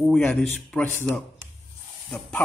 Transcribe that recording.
All we gotta do is prices up the power.